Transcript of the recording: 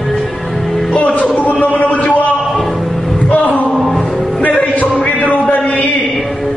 천국은 너무너무 좋아. 내가 이 천국에 들어오다니.